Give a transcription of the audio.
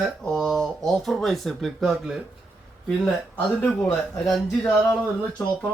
Offer price ഫ്ലിപ്കാർട്ടിൽ. പിന്നെ അതിന്റെ കൂടെ അതിന് 5 ജാറാണ് വരുന്നത്. ചോപ്പർ.